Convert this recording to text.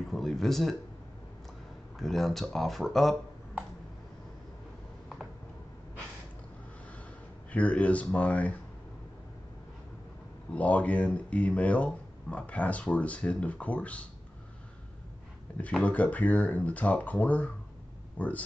Frequently visit. Go down to OfferUp. Here is my login email. My password is hidden, of course. And if you look up here in the top corner where it